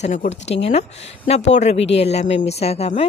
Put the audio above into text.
கொடுத்துட்டிங்கன்னா நான் போடுற வீடியோ எல்லாமே மிஸ் ஆகாமல்.